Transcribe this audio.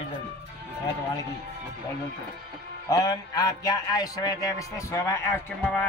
తర్వాత వాళ్ళకి ఓం ఆప్యాయ శ్వేతే విష్ణు శోభ.